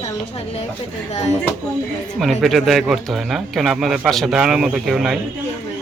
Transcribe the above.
পেটে যায়। মানে পেটের দায় করতে হয় না কেন? আপনাদের পাশে দাঁড়ানোর মতো কেউ নাই?